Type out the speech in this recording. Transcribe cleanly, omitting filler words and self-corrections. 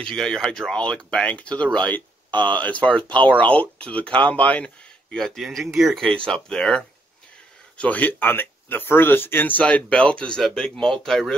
You got your hydraulic bank to the right. As far as power out to the combine, you got the engine gearcase up there. So on the furthest inside belt is that big multi-rim.